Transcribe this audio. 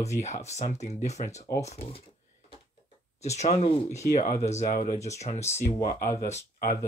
Of you have something different to offer. Just trying to hear others out, or just trying to see what others